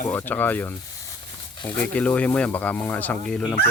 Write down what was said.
Po, at saka yun. Kung kikiluhin mo yan, baka mga 1 kilo lang po.